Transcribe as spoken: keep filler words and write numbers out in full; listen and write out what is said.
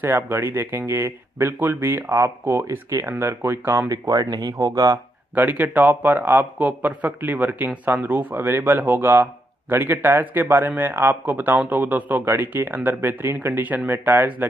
से आप गाड़ी देखेंगे, बिल्कुल भी आपको इसके अंदर कोई काम रिक्वायर्ड नहीं होगा। गाड़ी के टॉप पर आपको perfectly working sunroof available होगा। गाड़ी के टायर्स के बारे में आपको बताऊं तो दोस्तों, गाड़ी के अंदर बेहतरीन कंडीशन में टायर्स।